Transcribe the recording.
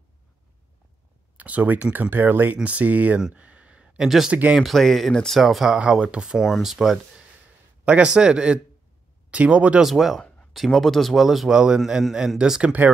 So we can compare latency and just the gameplay in itself, how it performs. But like I said, T-Mobile does well. T-Mobile does well as well. And this comparison.